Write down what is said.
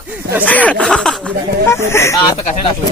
Ah, kasih langsung.